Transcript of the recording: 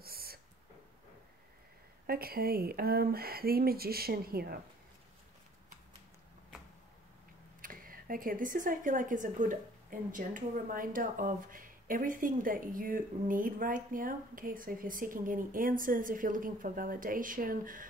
Okay, the Magician here. Okay, this is, I feel like, is a good and gentle reminder of everything that you need right now. Okay, so if you're seeking any answers, if you're looking for validation,